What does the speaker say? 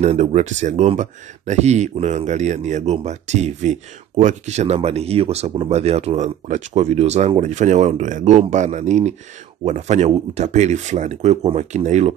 Deogratias Yagomba, na hii unayoangalia ni Yagomba TV. Kwa hakikisha namba ni hiyo, kwa sababu kuna baadhi ya watu wanachukua video zangu wanajifanya wao ndio Yagomba na nini, wanafanya utapeli fulani. Kwa hiyo kuwa makini na hilo.